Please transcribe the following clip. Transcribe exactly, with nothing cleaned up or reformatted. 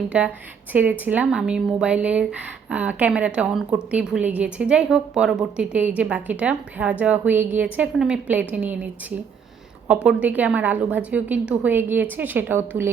ডিমটা ছেড়েছিলাম, আমি মোবাইলের ক্যামেরাটা অন করতেই ভুলে গিয়েছি। যাই হোক, পরবর্তীতে এই যে বাকিটা ভাজা হয়ে গিয়েছে, এখন আমি প্লেটে নিয়ে নিচ্ছি। অপরদিকে আমার আলু ভাজিও কিন্তু হয়ে গিয়েছে, সেটাও তুলে।